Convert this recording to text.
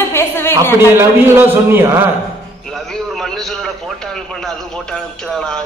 பேசவே அப்ப நீ லவ் யூலாம் சொன்னியா? லவ் you ஒரு மனுஷனோட போட்டோ அனுப்பண்டா, அதுவும் போட்டோ அனுப்பிச்சாடா.